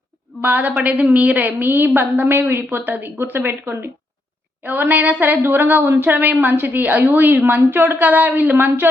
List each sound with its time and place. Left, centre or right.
0.4 s a woman's voice: right